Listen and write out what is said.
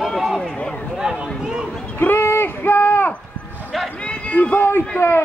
Krycha! I Wojtek!